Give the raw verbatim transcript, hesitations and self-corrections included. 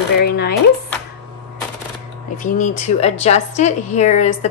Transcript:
Very nice. If you need to adjust it, here is the